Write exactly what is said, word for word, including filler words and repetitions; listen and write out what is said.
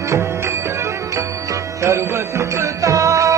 सर्व सुखता.